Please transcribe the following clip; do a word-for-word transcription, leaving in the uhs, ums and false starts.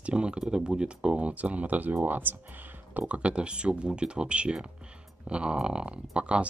Система, которая будет в целом развиваться. То, как это все будет вообще показываться.